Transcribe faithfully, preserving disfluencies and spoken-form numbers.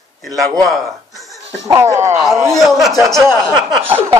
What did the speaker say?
En la Guada. Arriba, muchacha.